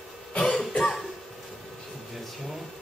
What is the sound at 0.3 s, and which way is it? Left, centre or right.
Cough, left.